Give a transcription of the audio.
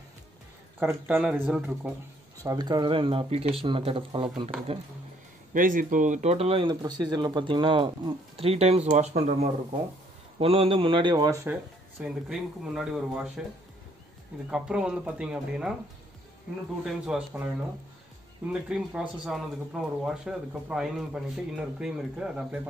கரெக்டான ரிசல்ட் இருக்கும். ஸோ அதுக்காக தான் இந்த அப்ளிகேஷன் மெத்தடை ஃபாலோ பண்ணுறது. கைஸ், இப்போது டோட்டலாக இந்த ப்ரொசீஜரில் பார்த்தீங்கன்னா 3 டைம்ஸ் வாஷ் பண்ணுற மாதிரி இருக்கும். ஒன்று வந்து முன்னாடியே வாஷு. ஸோ இந்த க்ரீமுக்கு முன்னாடி ஒரு வாஷு, இதுக்கப்புறம் வந்து பார்த்திங்க அப்படின்னா இன்னும் 2 டைம்ஸ் வாஷ் பண்ண வேணும். இந்த க்ரீம் ப்ராசஸ் ஆனதுக்கப்புறம் ஒரு வாஷு, அதுக்கப்புறம் அயனிங் பண்ணிவிட்டு இன்னொரு க்ரீம் இருக்குது, அதை அப்ளை.